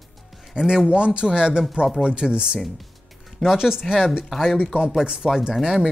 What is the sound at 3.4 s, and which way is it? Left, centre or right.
Speech, centre.